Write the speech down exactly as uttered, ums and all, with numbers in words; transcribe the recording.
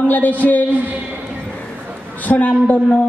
বাংলাদেশের স্বনামধন্য।